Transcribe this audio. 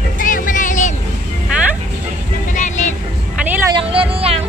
ก็ยังไม่ได้เล่น ฮะ ยังไม่ได้เล่น อันนี้เรายังเล่นหรือยัง